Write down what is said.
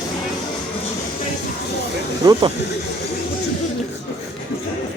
Круто.